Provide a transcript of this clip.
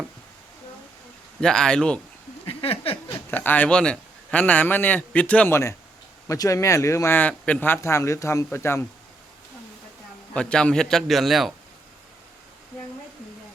อย่าอายลูก ถ้าอายบ่เนี่ยหันหน้ามาเนี่ยปิดเทอมบ่เนี่ย มาช่วยแม่หรือมาเป็นพาร์ทไทม์หรือทำประจำ ทำประจำ ประจำเฮ็ดจักเดือนแล้ว ยังไม่ถึงเดือน